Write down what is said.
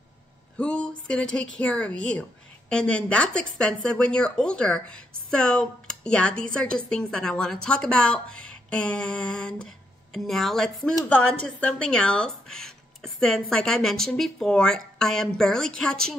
Who's going to take care of you? And then that's expensive when you're older. So yeah, these are just things that I want to talk about. And now let's move on to something else. Since, like I mentioned before, I am barely catching